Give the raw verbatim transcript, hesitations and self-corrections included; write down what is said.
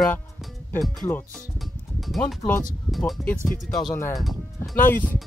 Per plot. One plot for eight hundred fifty thousand naira. Now you.